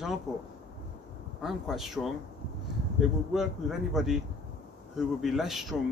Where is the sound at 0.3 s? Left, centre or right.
Centre.